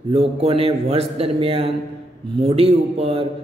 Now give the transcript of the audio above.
લોકોને વર્ષ દરમિયાન મૂડી ઉપર.